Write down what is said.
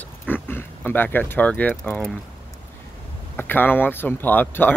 I'm back at Target. I kind of want some Pop-Tarts.